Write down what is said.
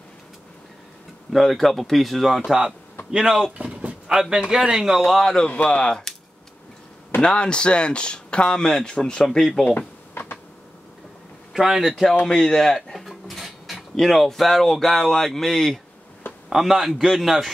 Another couple pieces on top. You know, I've been getting a lot of nonsense comments from some people trying to tell me that, you know, fat old guy like me, I'm not in good enough